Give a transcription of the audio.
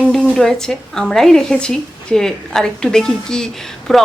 Pending রয়েছে, আমরাই রেখেছি যে আর একটু দেখি কি।